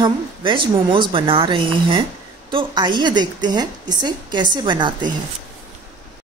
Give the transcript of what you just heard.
हम वेज मोमोज बना रहे हैं, तो आइए देखते हैं इसे कैसे बनाते हैं।